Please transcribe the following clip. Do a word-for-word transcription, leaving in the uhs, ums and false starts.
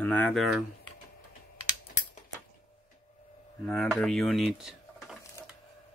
Another another unit.